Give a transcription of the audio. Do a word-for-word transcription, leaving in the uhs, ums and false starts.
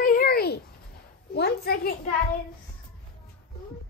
Hurry, hurry. One second, guys.